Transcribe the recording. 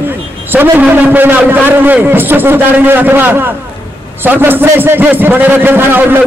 सबैभन्दा पहिला उदाहरणीय, विश्वको उदाहरणीय अथवा सर्वश्रेष्ठ देश भनेर देखाएर अरूलाई।